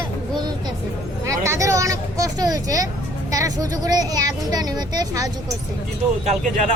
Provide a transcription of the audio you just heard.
বলতেছে, মানে তাদেরও অনেক কষ্ট হয়েছে, তারা সহ্য করে এই আগুনটা নেভাতে সাহায্য করছে। কিন্তু কালকে যারা